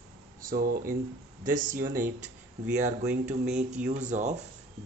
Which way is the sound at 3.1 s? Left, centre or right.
Centre.